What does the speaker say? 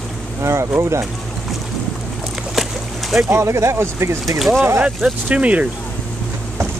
All right, we're all done. Thank you. Oh, look at that. Was big as a shark. That's 2 meters.